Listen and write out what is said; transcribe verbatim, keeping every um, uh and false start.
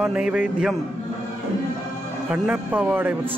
நைவேத்தியம், கண்ணப்பாவாடை.